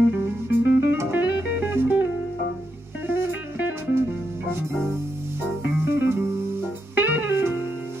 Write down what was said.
(no speech)